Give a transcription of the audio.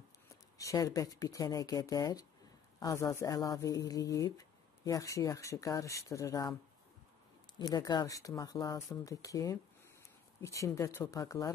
Şərbət bitənə qədər az-az əlavə eləyib yaxşı-yaxşı qarışdırıram. Elə qarışdırmaq lazımdır ki, içində topaqlar.